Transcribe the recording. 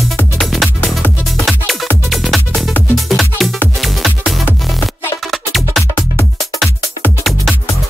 (no speech)